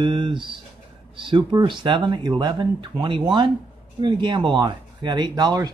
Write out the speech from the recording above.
Super 7 11 21. We're going to gamble on it. I got $8.